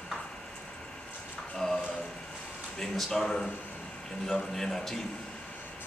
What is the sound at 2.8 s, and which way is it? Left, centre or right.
Speech, centre.